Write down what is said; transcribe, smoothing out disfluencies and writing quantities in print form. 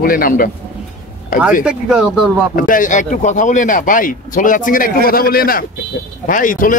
বলি না আমরা। আরেকটা কি কথা বলবো আপনার? একটু কথা বলি না ভাই, চলে যাচ্ছেন কিনা একটু কথা বলি না ভাই, চলে।